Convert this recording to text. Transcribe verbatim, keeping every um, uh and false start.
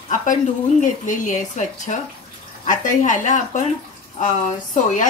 आपण धुवून घेतलेली आहे स्वच्छ. आता ह्याला आपण सोया.